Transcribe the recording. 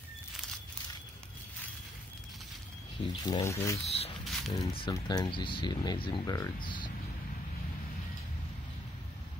Huge mangoes, and sometimes you see amazing birds.